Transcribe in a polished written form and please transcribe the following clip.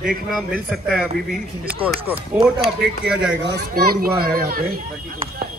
देखना मिल सकता है अभी भी। स्कोर स्कोर का अपडेट किया जाएगा। स्कोर हुआ है यहाँ पे।